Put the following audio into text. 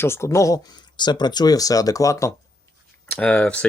Складного, все працює, все адекватно, все.